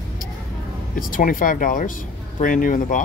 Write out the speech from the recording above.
It's $25, brand new in the box.